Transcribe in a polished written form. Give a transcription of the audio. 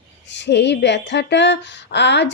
সেই ব্যথাটা আজ।